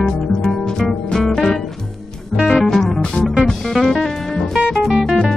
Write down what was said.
(no speech)